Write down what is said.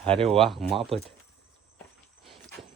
अरे वा, मापत.